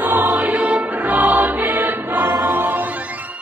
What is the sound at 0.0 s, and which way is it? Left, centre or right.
Music, right.